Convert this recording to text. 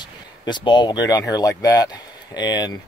This ball will go down here like that, and